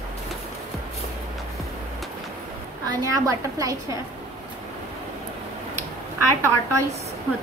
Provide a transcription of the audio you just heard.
અને આ બટરફ્લાય છે. આ ટોર્ટોઇસ.